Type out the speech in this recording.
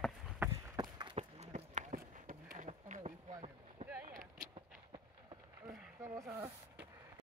放在我衣服外面吗？可以啊。哎，张罗伞。